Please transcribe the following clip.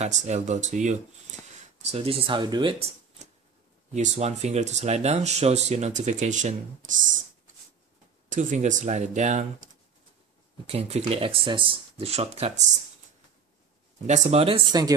Elbo to you. So this is how you do it. Use one finger to slide down, shows your notifications. Two fingers slide it down. You can quickly access the shortcuts. And that's about it. Thank you.